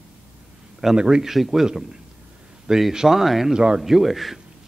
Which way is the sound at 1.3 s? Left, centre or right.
Centre.